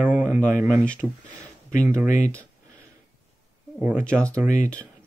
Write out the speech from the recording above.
Error, and I managed to bring the rate or adjust the rate.